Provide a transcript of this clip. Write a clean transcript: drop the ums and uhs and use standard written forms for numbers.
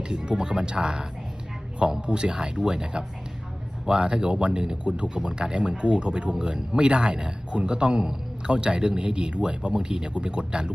ถึงผู้บังคับบัญชา ของผู้เสียหายด้วยนะครับ ว่าถ้าเกิดว่าวันหนึ่งเนี่ยคุณถูกกระบวนการแอปเงินกู้โทรไปทวงเงินไม่ได้นะคุณก็ต้องเข้าใจเรื่องนี้ให้ดีด้วยเพราะบางทีเนี่ยคุณไปกดดัน